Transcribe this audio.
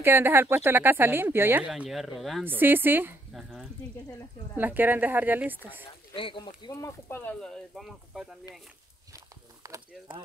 Quieren dejar el puesto de la casa limpio, ¿ya? Iban a llegar rodando. Sí, sí. Ajá. Las quieren dejar ya listas. Es que como aquí vamos a ocupar también la piedra.